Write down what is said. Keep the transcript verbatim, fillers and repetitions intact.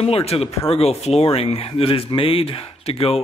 Similar to the Pergo flooring that is made to go